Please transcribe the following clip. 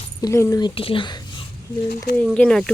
இல்லை, இன்னும் வெட்டிக்கலாம். இது வந்து இங்கே நட்டு.